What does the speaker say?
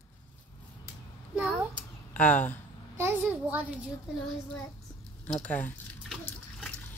No. That's just water dripping on his lips. Okay.